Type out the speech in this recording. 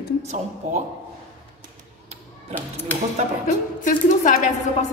Só um pó. Pronto, meu rosto tá pronto. Vocês que não sabem, às vezes eu passo